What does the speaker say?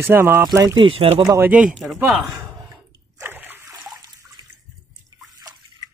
Na mga flying fish. Meron pa ba, Kuya Jay? Meron pa.